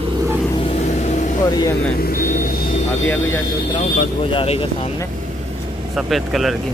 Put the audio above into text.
और ये मैं अभी अभी जैसे उतरा हूँ, बस वो जा रही है सामने सफ़ेद कलर की।